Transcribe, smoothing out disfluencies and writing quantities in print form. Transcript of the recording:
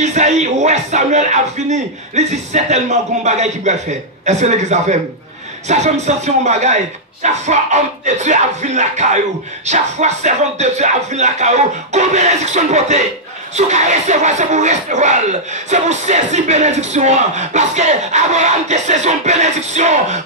Izayi wè Samuel ap vini, li di sètènman gon bagay ki pral fèt. Èske legliz avè m? Sa fè m santi yon bagay. Chak fwa homme de Dieu ap vin lakay ou, chak fwa servante de Dieu ap vin lakay ou, gon benediksyon l pote. Si w ka resevwa, se pou w resevwa l. Se pou w sezi benediksyon an. Paske Abraram te sezi yon benediksyon.